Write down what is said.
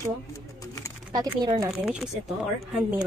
Yung pocket mirror natin, which is ito, or hand mirror.